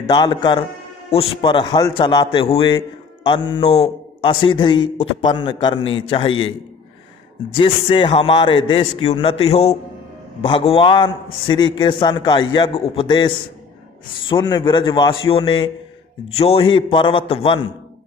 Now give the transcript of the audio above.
डालकर उस पर हल चलाते हुए अन्नो असिधि उत्पन्न करनी चाहिए, जिससे हमारे देश की उन्नति हो। भगवान श्री कृष्ण का यज्ञ उपदेश सुन ब्रजवासियों ने जो ही पर्वत वन।